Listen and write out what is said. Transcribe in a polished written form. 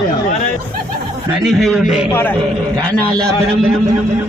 കനിഹയുടെ ഗാനാലാപനം.